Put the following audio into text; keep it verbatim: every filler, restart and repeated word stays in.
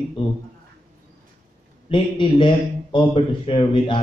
To plenty left over to share with others.